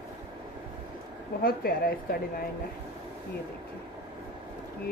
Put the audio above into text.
बहुत प्यारा इसका डिज़ाइन है, ये देखें।